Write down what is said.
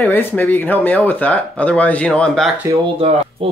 Anyways, maybe you can help me out with that. Otherwise, you know, I'm back to old